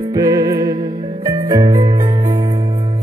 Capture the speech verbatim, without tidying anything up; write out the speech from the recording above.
Pé.